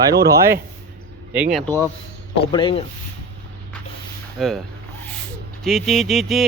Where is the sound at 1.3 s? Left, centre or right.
Centre.